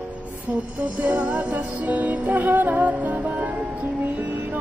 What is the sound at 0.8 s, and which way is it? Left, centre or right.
Music, right.